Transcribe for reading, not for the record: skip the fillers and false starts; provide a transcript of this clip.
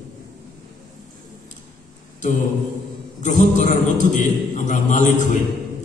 তো গ্রহণ করার মধ্য দিয়ে আমরা মালিক হই।